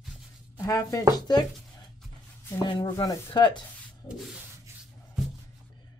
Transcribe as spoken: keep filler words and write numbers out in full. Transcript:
A half inch thick, and then we're gonna cut.